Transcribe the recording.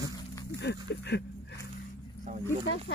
Sao mà